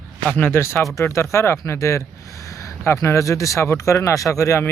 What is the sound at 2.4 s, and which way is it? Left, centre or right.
Speech, left.